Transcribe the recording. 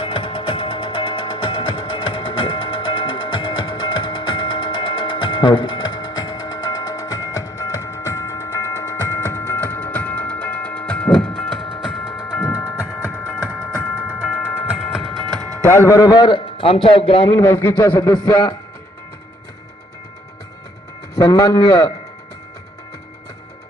हो. त्याचबरोबर आमच्या ग्रामीण भावकीच्या सदस्या सन्माननीय.